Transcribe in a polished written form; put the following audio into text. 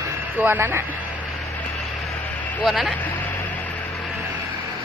ตัวนั้นอะ ตัวนั้นอะ